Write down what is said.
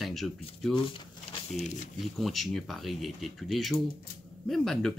Zopito, e li kontigne parey li ete toulezour. Mem bann